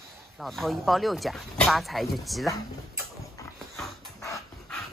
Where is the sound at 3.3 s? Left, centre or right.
Centre.